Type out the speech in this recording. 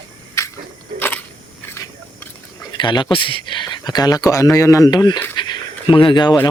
Akala ko ano yun nandun. Mga gawa lang.